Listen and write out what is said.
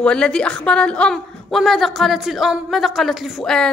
هو الذي أخبر الأم. وماذا قالت الأم؟ ماذا قالت لفؤاد؟